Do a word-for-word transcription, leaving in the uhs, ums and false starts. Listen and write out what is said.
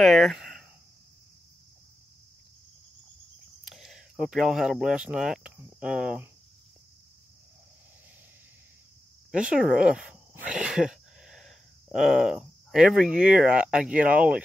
There. Hope y'all had a blessed night. Uh, this is rough. uh, every year I, I get all